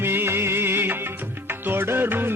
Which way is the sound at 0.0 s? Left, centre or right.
Right.